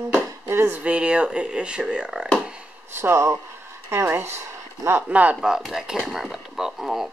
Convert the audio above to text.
It is video, it should be alright. So, anyways, not about that camera, but about more.